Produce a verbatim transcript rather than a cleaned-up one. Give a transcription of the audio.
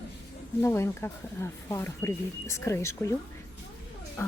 В новинках фарфорові з кришкою.